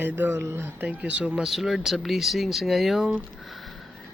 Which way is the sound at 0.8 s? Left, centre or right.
Right.